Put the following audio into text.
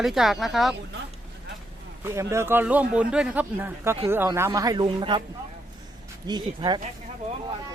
ริจาคนะครับ พี่เอ็มเดอร์ก็ร่วมบุญด้วยนะครับนะก็คือเอาน้ำมาให้ลุงนะครับ20แพ็ค นะครับผม